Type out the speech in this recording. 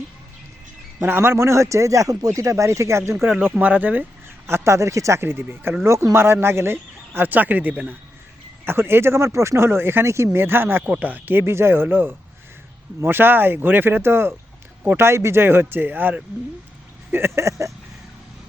মানে আমার মনে হচ্ছে যে এখন প্রতিটা বাড়ি থেকে একজন করে লোক মারা যাবে আর তাদেরকে চাকরি দিবে, কারণ লোক মারা না গেলে আর চাকরি দিবে না। এখন এই জায়গায় আমার প্রশ্ন হলো, এখানে কি মেধা না কোটা, কে বিজয় হলো? মশাই ঘুরে ফিরে তো কোটাই বিজয় হচ্ছে। আর।